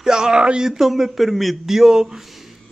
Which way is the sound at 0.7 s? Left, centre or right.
Centre.